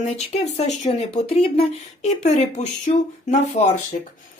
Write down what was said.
Нички, все, що не потрібне, і перепущу на фаршик.